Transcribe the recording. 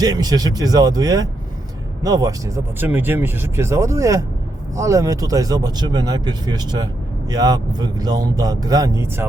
Gdzie mi się szybciej załaduje? No właśnie, zobaczymy, gdzie mi się szybciej załaduje, ale my tutaj zobaczymy najpierw jeszcze, jak wygląda granica.